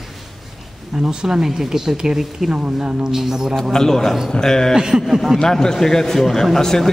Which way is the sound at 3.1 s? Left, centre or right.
Centre.